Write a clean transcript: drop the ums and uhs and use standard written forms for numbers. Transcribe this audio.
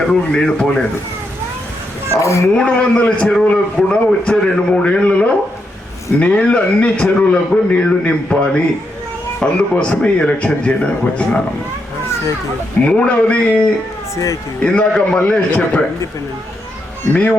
చెరువుకు నీళ్లు పోలేదు. ఆ 300 చెరువులకు కూడా వచ్చే 2-3 ఏళ్లలో నీళ్లు అన్ని చెరువులకు నీళ్లు నింపాలి. అందుకోసమే ఈ ఎలక్షన్ చేయడానికి వచ్చినానమ్మా. మూడవది, ఇందాక మల్లేష్ చెప్పా, మీ.